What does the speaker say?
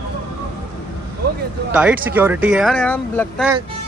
Tight security है यार यहाँ, लगता है।